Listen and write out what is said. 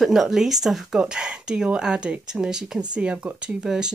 But not least, I've got Dior Addict, and as you can see, I've got two versions.